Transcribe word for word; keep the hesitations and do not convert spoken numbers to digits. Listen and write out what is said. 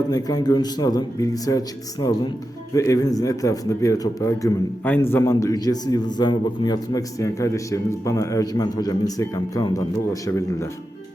Ekran görüntüsünü alın, bilgisayar çıktısını alın ve evinizin etrafında bir yere toprağa gömün. Aynı zamanda ücretsiz yıldızlama bakımı yaptırmak isteyen kardeşlerimiz bana Ercüment Hocam Instagram kanalından da ulaşabilirler.